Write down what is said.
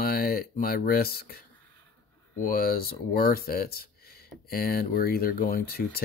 My risk was worth it, and we're either going to